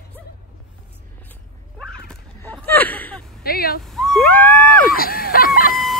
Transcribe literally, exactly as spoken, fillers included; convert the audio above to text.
There you go. Woo!